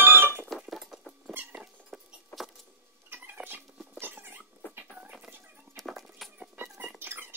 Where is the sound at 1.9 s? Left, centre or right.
Centre.